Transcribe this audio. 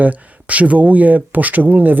Przywołuje poszczególne